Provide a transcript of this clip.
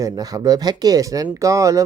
นะครับ โดยแพ็กเกจนั้นก็เริ่ม